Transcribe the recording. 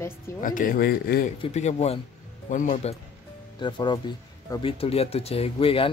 Bestie. What Okay, wait, wait, pick up one. One more, Beb. There for Robbie. Robbie tuh lihat tuh cewek gue kan.